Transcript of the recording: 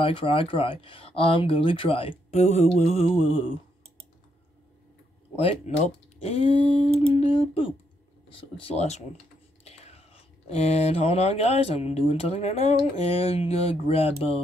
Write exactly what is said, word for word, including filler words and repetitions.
Cry, cry. I'm gonna cry. Boo hoo, woo hoo, woo hoo. Wait, nope. And uh, boop. So it's the last one. And hold on, guys. I'm doing something right now. And uh, grab a.